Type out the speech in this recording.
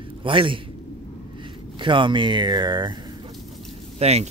Wiley, come here. Thank